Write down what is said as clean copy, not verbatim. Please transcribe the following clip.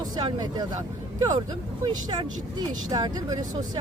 Sosyal medyadan gördüm. Bu işler ciddi işlerdir. Böyle sosyal